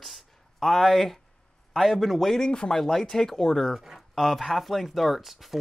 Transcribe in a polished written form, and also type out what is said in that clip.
I have been waiting for my Lightake order of half-length darts